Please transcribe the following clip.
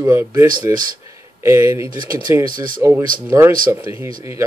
business, and he just continues to just always learn something.